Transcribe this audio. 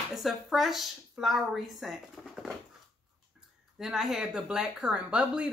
It's a fresh, flowery scent. Then I have the Blackcurrant Bubbly.